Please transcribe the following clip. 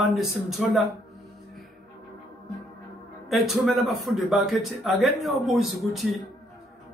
Simthola ethumela abafundi bakhe ethi ake niyobuza ukuthi.